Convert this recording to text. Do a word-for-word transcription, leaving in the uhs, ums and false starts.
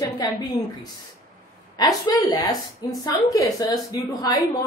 Can be increased. As well as in some cases, due to high.